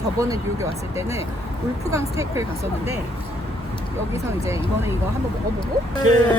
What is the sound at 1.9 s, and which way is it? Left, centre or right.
Speech, centre.